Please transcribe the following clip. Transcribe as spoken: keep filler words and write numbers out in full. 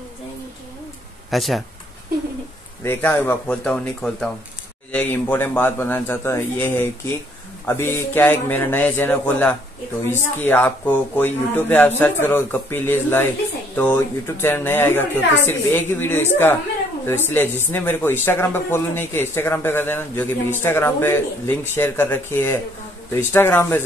अच्छा देखता हूँ एक बार, खोलता हूँ नहीं खोलता हूँ। एक इम्पोर्टेंट बात बताना चाहता हूँ ये है कि अभी क्या एक मेरा नया चैनल खोला, तो इसकी आपको कोई यूट्यूब पे आप सर्च करो कपिल is life तो यूट्यूब चैनल नहीं आएगा, क्योंकि सिर्फ एक ही वीडियो इसका। तो इसलिए जिसने मेरे को इंस्टाग्राम पे फॉलो नहीं किया इंस्टाग्राम पे कर देना, जो कि इंस्टाग्राम पे लिंक शेयर कर रखी है, तो इंस्टाग्राम पे।